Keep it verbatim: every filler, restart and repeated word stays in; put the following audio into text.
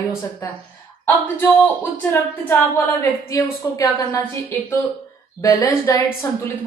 हो सकता है। अब जो उच्च रक्तचाप वाला व्यक्ति है उसको क्या करना चाहिए, एक तो बैलेंस डाइट, संतुलित।